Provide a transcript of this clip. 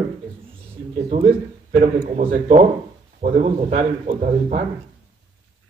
En sus inquietudes, pero que como sector podemos votar en contra del PAN.